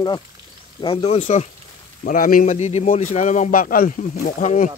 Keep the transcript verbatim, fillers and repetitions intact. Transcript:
Hanggang doon, so maraming madidemolish na namang bakal. Mukhang.